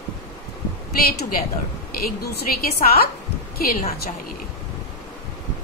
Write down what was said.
Play together, एक दूसरे के साथ खेलना चाहिए।